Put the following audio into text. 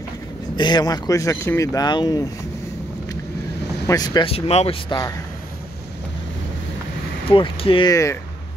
É uma coisa que me dá uma espécie de mal-estar. Porque